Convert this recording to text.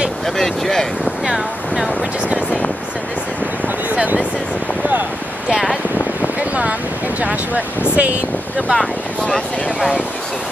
M-A-J. No, we're just gonna say, so this is Dad and Mom and Joshua saying goodbye. We'll all say goodbye.